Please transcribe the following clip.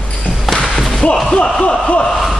Стоп, стоп, стоп, стоп!